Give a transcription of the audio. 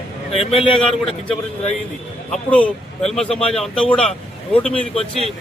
MLA గారు కూడా కించపరచడం జరిగింది. అప్పుడు వెల్మ సమాజం అంతా కూడా రోడ్డు మీదకి వచ్చి.